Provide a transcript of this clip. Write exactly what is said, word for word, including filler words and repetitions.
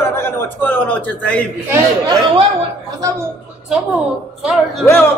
Nataka niwachukue wale wanaocheza hivi. Eh, wewe kwa sababu sababu swala Wewe.